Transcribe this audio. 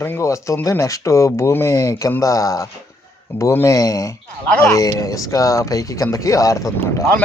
Ring వస్తుంది. Next భూమి కింద భూమి అది ఇసుక పైకి కిందకి ఆడుతుంది అన్నమాట.